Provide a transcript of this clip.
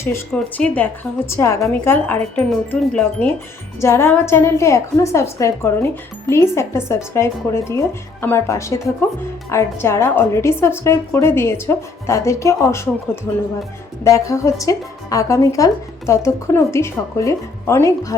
শেষ করছি। দেখা হচ্ছে আগামীকাল আরেকটা নতুন ব্লগ নিয়ে। যারা আমার চ্যানেলটি এখনও সাবস্ক্রাইব করোনি, প্লিজ একটা সাবস্ক্রাইব করে দিও, আমার পাশে থেকো। আর যারা অলরেডি সাবস্ক্রাইব করে দিয়েছো তাদেরকে অসংখ্য ধন্যবাদ। দেখা হচ্ছে আগামীকাল, ততক্ষণ অবধি সকলে অনেক ভালো।